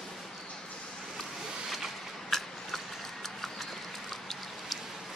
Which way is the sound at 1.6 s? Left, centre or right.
Centre.